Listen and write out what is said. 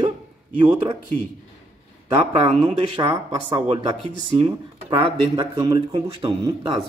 E outra aqui, tá? Para não deixar passar o óleo daqui de cima para dentro da câmara de combustão. Muitas das